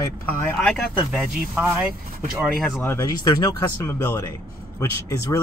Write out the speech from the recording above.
Pie. I got the veggie pie, which already has a lot of veggies. There's no customability, which is really